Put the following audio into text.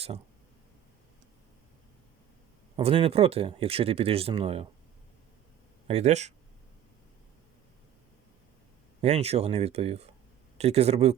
Вони не проти, якщо ти підеш зі мною. А йдеш? Я нічого не відповів, тільки зробив.